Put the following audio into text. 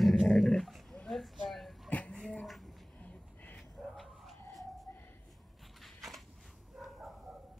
Уже скалится, у меня его видеть нет.